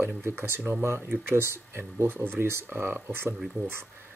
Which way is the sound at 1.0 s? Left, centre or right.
Right.